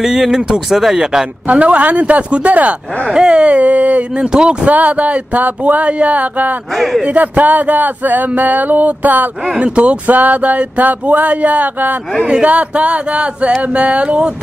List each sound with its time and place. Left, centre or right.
0.0 s speech: centre
1.5 s speech: right
4.3 s speech: centre
4.6 s a sound: right
6.7 s a man's voice: centre
7.1 s a sound: right
9.6 s speech: right
10.1 s a sound: right
12.3 s speech: centre